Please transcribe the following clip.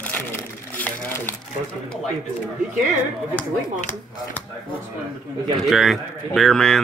He can if it's a link monster. Okay, Bear Man.